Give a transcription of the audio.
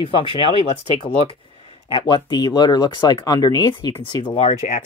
Functionality. Let's take a look at what the loader looks like underneath. You can see the large